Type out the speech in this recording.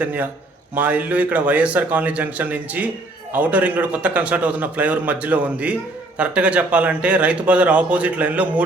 చైతన్య. మా ఇల్లు ఇక్కడ YSR colony junction నుంచి outer ring road కొత్త కన్స్ట్రక్ట్ అవుతున్న ఫ్లైఓవర్ మధ్యలో ఉంది. కరెక్ట్గా చెప్పాలంటే రైతు బజార్ ఆపోజిట్ లైన్లో.